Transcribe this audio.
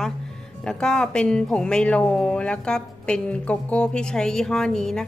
แล้วก็เป็นผงไมโล แล้วก็เป็นโกโก้พี่ใช้ยี่ห้อนี้นะ